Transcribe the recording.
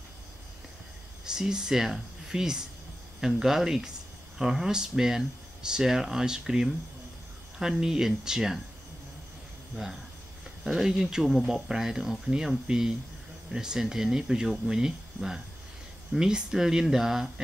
She sell fish and garlic. Her husband sell ice cream, honey and jam. បាទឥឡូវយើងចូលមកបកប្រែទាំងអស់គ្នាអំពី sentence នេះប្រយោគមួយនេះបាទ Miss Linda.